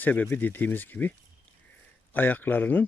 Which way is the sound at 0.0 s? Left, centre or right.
Left.